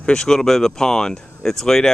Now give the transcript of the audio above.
Fish a little bit of the pond. It's late.